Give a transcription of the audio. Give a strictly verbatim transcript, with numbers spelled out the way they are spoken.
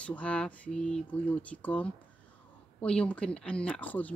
في بيوتكم، ويمكن أن نأخذ.